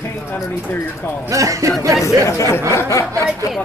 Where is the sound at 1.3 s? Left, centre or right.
Right.